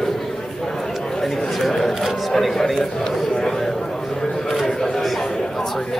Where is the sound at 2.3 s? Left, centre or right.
Centre.